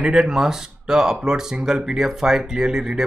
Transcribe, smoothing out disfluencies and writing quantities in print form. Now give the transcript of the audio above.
Candidate must upload single PDF file clearly readable.